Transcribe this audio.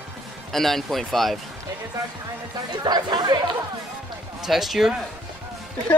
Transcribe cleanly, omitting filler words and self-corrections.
A 9.5. It's our time. It's our time. Texture.